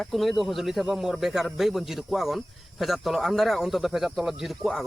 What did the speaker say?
Bekkuno idu hojoli thebo mor bekar bei bon jidukko agon, Pejattolo under-e, ontoto Pejattolot jidukko agon.